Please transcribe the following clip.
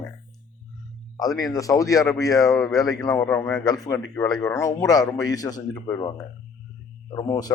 அதுலேயும் இந்த Saudi Arabia வேலைக்கெல்லாம் வர்றவங்க, கல்ஃப் கண்ட்ரிக்கு வேலைக்கு வர்றவங்க உம்ரா ரொம்ப ஈஸியாக செஞ்சுட்டு போயிடுவாங்க. ரொம்ப.